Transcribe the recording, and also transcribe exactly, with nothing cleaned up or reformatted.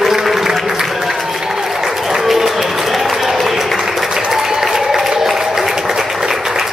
Number eleven, Jack Massey.